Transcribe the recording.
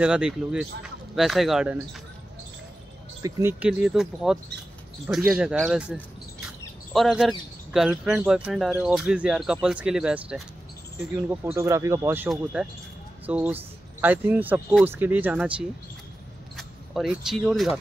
जगह देख लोगे, वैसा ही गार्डन है। पिकनिक के लिए तो बहुत बढ़िया जगह है वैसे। और अगर गर्लफ्रेंड बॉयफ्रेंड आ रहे हो, ऑब्वियस यार कपल्स के लिए बेस्ट है, क्योंकि उनको फ़ोटोग्राफी का बहुत शौक होता है। सो I think सबको उसके लिए जाना चाहिए। और एक चीज़ और दिखाता।